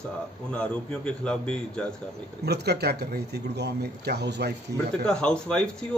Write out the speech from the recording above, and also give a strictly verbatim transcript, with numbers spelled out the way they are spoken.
उन आरोपियों के खिलाफ भी जायज़ कार्रवाई करी। मृतका क्या कर रही थी गुड़गांव में, क्या हाउसवाइफ थी? मृतका हाउसवाइफ थी।